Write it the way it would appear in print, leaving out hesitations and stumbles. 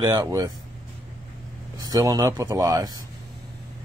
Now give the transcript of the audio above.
Out with filling up with life.